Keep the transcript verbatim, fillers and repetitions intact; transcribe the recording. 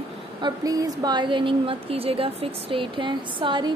और please bargaining मत कीजिएगा, फिक्स रेट हैं सारी।